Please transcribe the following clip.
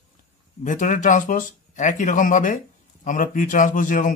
ভেতরের ট্রান্সপোজ একই রকমভাবে আমরা পি ট্রান্সপোজ যেরকম।